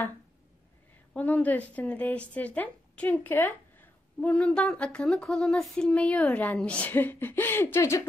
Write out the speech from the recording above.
Onun da üstünü değiştirdim. Çünkü burnundan akanı koluna silmeyi öğrenmiş. Çocuk.